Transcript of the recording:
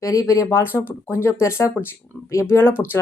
பெரிய பெரிய பால்ஸும் கொஞ்சம் பெருசாக பிடிச்சி எப்படி வேணால் பிடிச்சிக்கலாம்.